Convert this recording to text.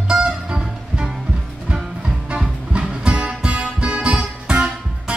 (no speech)